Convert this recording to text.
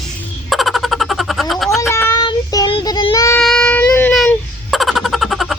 Ang ulam, tin.